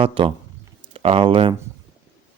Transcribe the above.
Але.